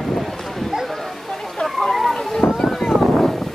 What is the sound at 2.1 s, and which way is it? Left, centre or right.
Boat, centre.